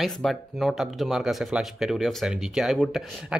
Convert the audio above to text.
Nice, but not up to the mark as a flagship category of 70K. I would